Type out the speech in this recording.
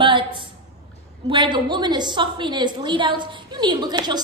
But where the woman is suffering is laid out, you need to look at your.